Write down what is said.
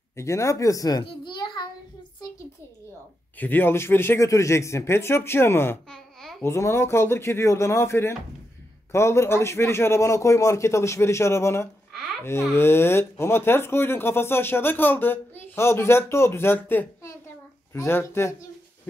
Ege ne yapıyorsun? Kediyi alışverişe gidiyorum. Kediyi alışverişe götüreceksin. Pet shopçuya mı? O zaman al kaldır kediyi oradan, aferin. Kaldır alışveriş arabana koy, market alışveriş arabana. Evet. Ama ters koydun, kafası aşağıda kaldı. Ha düzeltti o, düzeltti. Evet, tamam. Düzeltti.